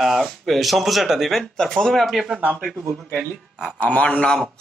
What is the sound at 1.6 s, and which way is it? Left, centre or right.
Speech, centre.